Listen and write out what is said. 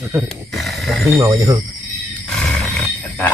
Miếng mồi vô.